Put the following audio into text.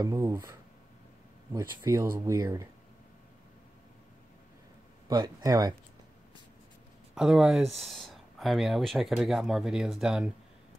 Move, which feels weird. But anyway, otherwise, I mean, I wish I could have got more videos done.